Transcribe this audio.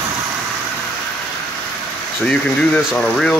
So you can do this on a real